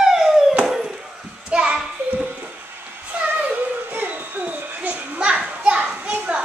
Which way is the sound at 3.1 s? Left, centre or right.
Right.